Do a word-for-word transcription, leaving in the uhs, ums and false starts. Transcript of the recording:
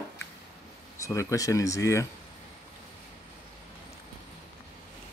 So the question is here.